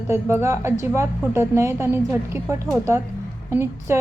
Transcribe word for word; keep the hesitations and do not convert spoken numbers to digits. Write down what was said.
आहेत बघा, अजिबात फुटत नाहीत आणि झटकीपट होतात आणि च.